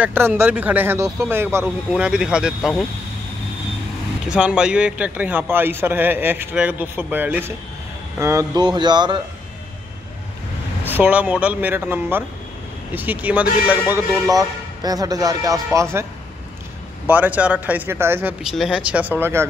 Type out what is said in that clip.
Tractor अंदर भी खड़े हैं दोस्तों, मैं एक बार उन्हें भी दिखा देता हूँ। किसान भाइयों, एक ट्रैक्टर यहाँ पर आइसर है, एक्सट्रैक 242, 2016 मॉडल, मेरठ नंबर। इसकी कीमत भी लगभग 2,65,000 के आसपास है। 12 4 28 के टायर्स में पिछले हैं, 6 16 के।